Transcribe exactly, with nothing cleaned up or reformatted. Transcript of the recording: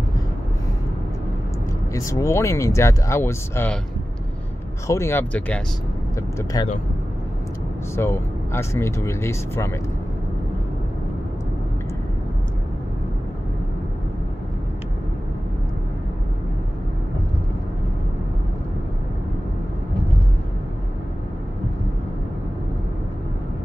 It's warning me that I was, uh, holding up the gas, the, the pedal, so asking me to release from it.